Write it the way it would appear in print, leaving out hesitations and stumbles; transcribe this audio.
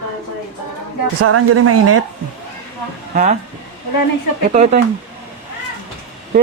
Saran dyan mainit? Ha? Wala na yung Ito.